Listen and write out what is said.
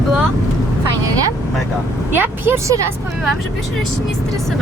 Było fajnie, nie? Mega. Ja pierwszy raz powiem wam, że pierwszy raz się nie stresowałam.